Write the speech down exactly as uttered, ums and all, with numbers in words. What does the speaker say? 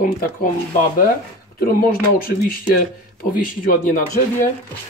Taką babę, którą można oczywiście powiesić ładnie na drzewie.